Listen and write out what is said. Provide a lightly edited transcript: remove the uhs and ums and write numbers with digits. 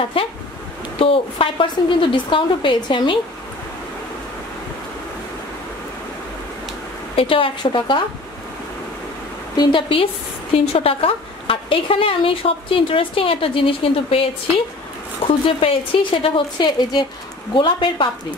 সাথে। তো 5% কিন্তু ডিসকাউন্টও পেয়েছি আমি। এটাও 100 টাকা, তিনটা পিস 300 টাকা। আর এখানে আমি সবচেয়ে ইন্টারেস্টিং একটা জিনিস কিন্তু পেয়েছি, খুঁজে পেয়েছি, সেটা হচ্ছে এই যে গোলাপের পাপড়ি।